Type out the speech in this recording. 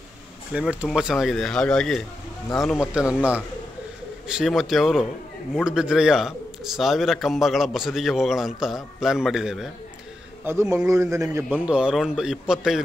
Climate ತುಂಬ ಚೆನ್ನಾಗಿದೆ. ಹಾಗಾಗಿ ನಾನು ಮತ್ತು ನನ್ನ ಶ್ರೀಮತಿಯವರು ಮೂಡುಬಿದ್ರೆಯ 1000 ಕಂಬಗಳ ಬಸದಿಗೆ ಹೋಗೋಣ ಅಂತ ಪ್ಲ್ಯಾನ್ ಮಾಡಿದ್ದೇವೆ. ಅದು ಮಂಗಳೂರಿಂದ ನಿಮಗೆ ಬಂದು ಅರೌಂಡ್ 25.